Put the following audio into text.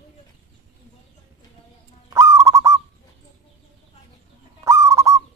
(no speech)